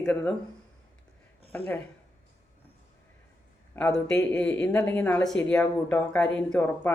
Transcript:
നിൽക്കുന്നതും അല്ലേ? ആദൂട്ടി ഇന്നല്ലെങ്കിൽ നാളെ ശരിയാകും കേട്ടോ, ആ കാര്യം എനിക്ക് ഉറപ്പാണ്.